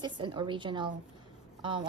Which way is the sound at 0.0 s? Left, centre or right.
Centre.